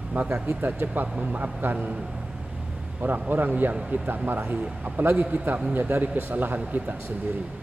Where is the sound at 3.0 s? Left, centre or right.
Right.